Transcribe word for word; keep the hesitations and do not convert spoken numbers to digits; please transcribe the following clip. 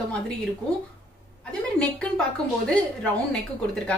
மாதிரி இருக்கும். அதே மாதிரி நெக்குன்னு பார்க்கும்போது ரவுண்ட் நெக்கு கொடுத்துருக்காங்க.